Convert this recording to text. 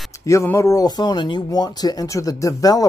You have a Motorola phone and you want to enter the developer.